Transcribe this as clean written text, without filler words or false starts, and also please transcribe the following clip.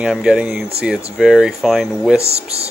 I'm getting. You can see it's very fine wisps.